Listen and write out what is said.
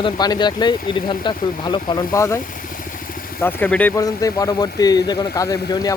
মতন পানি দিয়ে রাখলেই ইরি ধানটা খুব ভালো ফলন পাওয়া যায়। তো আজকের ভিডিও এই পর্যন্তই। পরবর্তী যে কোনো কাজের ভিডিও নিয়ে।